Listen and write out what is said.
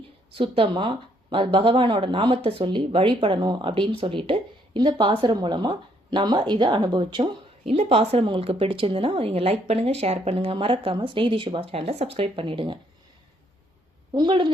சுத்தமாக பகவானோட நாமத்தை சொல்லி வழிபடணும் அப்படின்னு சொல்லிட்டு இந்த பாசுரம் மூலமாக நாம் இதை அனுபவித்தோம். இந்த பாசுரம் உங்களுக்கு பிடிச்சிருந்துன்னா நீங்கள் லைக் பண்ணுங்கள், ஷேர் பண்ணுங்கள், மறக்காமல் ஸ்நேகிதி சுபாஷ் சேனலை சப்ஸ்கிரைப் பண்ணிவிடுங்க. உங்களிடம்.